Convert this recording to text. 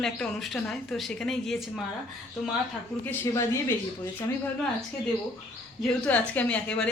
একটা অনুষ্ঠান হয়, তো সেখানেই গিয়েছে মারা। তো মা ঠাকুরকে সেবা দিয়ে বেরিয়ে পড়েছে। আমি ভাবলাম আজকে দেবো, যেহেতু আজকে আমি একেবারে।